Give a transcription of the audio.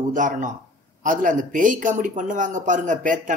உதாரணம். அதுல அந்த பேய் காமெடி பண்ணுவாங்க பாருங்க பேத்தன்.